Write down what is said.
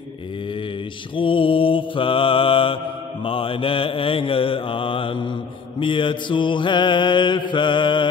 Ich rufe meine Engel an, mir zu helfen.